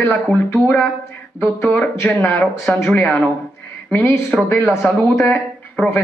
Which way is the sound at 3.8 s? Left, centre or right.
Left.